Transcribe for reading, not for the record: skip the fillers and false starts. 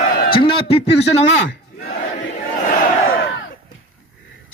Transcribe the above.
Chingna PP-kosa nanga.